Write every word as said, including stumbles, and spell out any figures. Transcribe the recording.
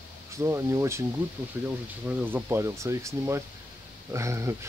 Что не очень good, потому что я уже, честно говоря, запарился их снимать.